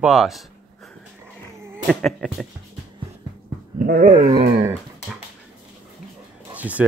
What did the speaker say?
Boss. She said.